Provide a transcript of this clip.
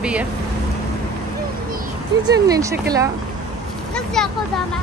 تجنن شكلها. نفسي اخذها.